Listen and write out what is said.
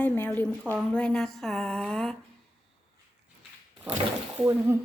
แมวริมคลองด้วยนะคะ ขอบพระคุณ